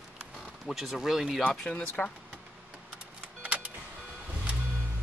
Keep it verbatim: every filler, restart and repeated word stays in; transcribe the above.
which is a really neat option in this car.